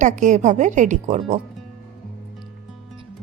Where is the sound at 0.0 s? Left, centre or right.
Right.